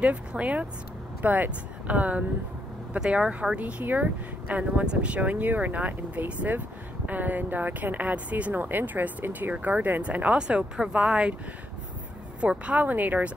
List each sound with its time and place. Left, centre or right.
0.0 s speech: centre
12.4 s speech: centre